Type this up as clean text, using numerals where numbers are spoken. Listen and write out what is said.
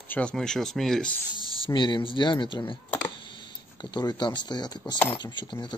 Сейчас мы еще смерим с диаметрами, которые там стоят, и посмотрим, что-то мне так.